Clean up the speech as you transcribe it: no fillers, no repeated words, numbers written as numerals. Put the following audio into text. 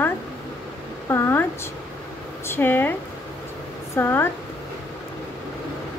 5 6 7।